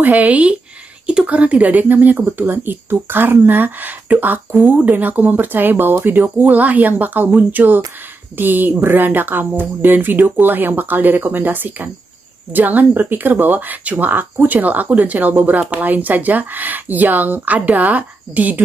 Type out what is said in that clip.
Hey, itu karena tidak ada yang namanya kebetulan. Itu karena doaku dan aku mempercayai bahwa videoku lah yang bakal muncul di beranda kamu dan videoku lah yang bakal direkomendasikan. Jangan berpikir bahwa cuma aku, channel aku, dan channel beberapa lain saja yang ada di